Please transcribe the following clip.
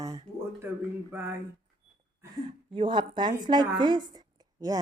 Water will buy. You have pants like this?